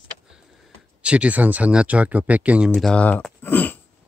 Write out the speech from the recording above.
지리산 산야초학교 백경입니다.